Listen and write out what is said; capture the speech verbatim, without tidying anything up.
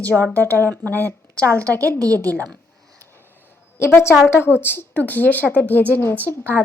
জর্দাটা মানে চালটাকে দিয়ে দিলাম। এবার চালটা হচ্ছে একটু ঘিয়ের সাথে ভেজে নিয়েছি।